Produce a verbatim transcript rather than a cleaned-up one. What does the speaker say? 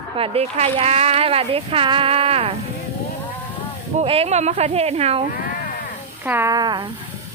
สวัสดีค่ะยายสวัสดีค่ะ ปลูกเองบ่มะเขือเทศเฮา ค่ะ